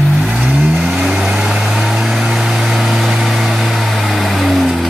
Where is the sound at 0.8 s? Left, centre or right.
Centre.